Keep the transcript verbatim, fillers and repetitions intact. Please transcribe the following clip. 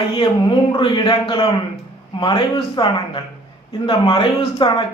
ஆகிய மூன்று இடங்களும் மறைவு ஸ்தானங்கள். இந்த மறைவு ஸ்தான.